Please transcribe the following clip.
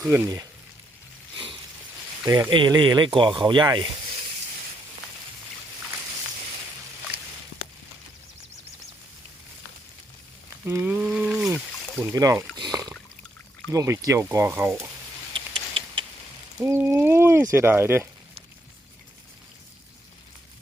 ขึ้นนี่ แตกเอเล่เลยก่อเขาใหญ่ คุณพี่น้อง ลงไปเกี่ยวก่อเขา โอ้ยเสียดายเด้